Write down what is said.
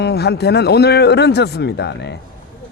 한테는 오늘은 졌습니다. 네.